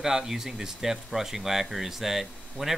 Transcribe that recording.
About using this Deft brushing lacquer is that whenever